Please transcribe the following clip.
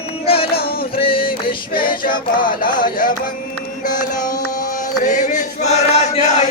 Mangalam Shri విశ్వేశపాలాయ Mangalam. Shri విశ్వరాధ్యాయ.